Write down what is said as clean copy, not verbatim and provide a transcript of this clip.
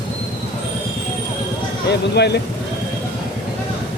ಏ, ಮುಂದೆ ಬಾ ಇಲ್ಲಿ.